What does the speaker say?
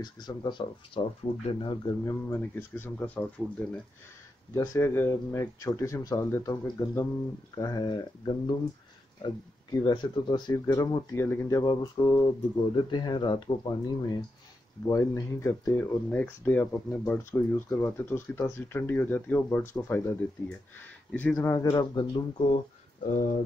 किस किस्म का सॉफ्ट फूड देना है और गर्मियों में मैंने किस किस्म का सॉफ्ट फूड देना है। जैसे अगर मैं एक छोटी सी मिसाल देता हूँ कि गंदम का है, गंदम की वैसे तो तासीर गर्म होती है, लेकिन जब आप उसको भिगो देते हैं रात को पानी में, बॉयल नहीं करते और नेक्स्ट डे आप अपने बर्ड्स को यूज़ करवाते तो उसकी तासीर ठंडी हो जाती है और बर्ड्स को फ़ायदा देती है। इसी तरह अगर आप गंदम को